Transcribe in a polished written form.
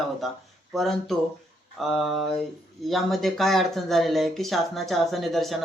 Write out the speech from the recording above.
होता. परंतु यामध्ये काय अडचण झालेली आहे की शासनाच्या असं निदर्शनास.